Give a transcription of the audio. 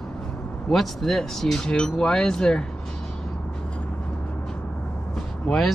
What's this, YouTube? Why is there